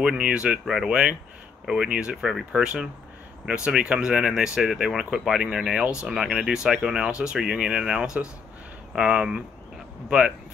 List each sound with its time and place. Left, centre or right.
0.0 s speech: centre